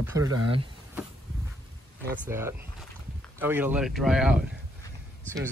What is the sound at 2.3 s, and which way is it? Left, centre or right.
Speech, centre.